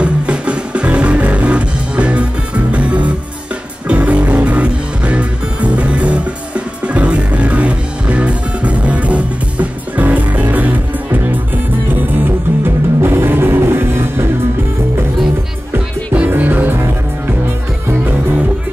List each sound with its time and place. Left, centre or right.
0.0 s music: right
16.3 s music: right